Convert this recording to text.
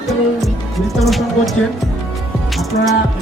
নৃত্য অনুষ্ঠান করছেন আপনারা।